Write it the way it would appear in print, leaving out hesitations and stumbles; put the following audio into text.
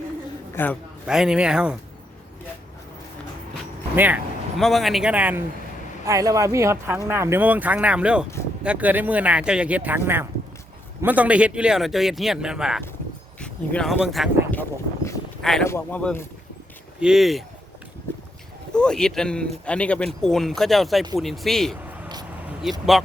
ครับไปนี่แม่เฮา แม่มาเบิ่งอันนี้ก็นาน ไอ้แล้วว่ามีฮอตถังน้ำเดี๋ยวมาเบิ่งถังน้ำเร็วถ้าเกิดในมือหน้าเจ้าอยากเฮ็ดถังน้ำมันต้องได้เฮ็ดอยู่แล้วล่ะเจ้าเฮ็ดเฮียนแม่นบ่ล่ะ นี่พี่น้องเอาเบิ่งถังน้ำครับผม ไอ้แล้วบอกมาเบิ่ง อี โอ้อิฐอันนี้ก็เป็นปูนเขาเจ้าใส่ปูนอินทรีย์ อิฐบล็อก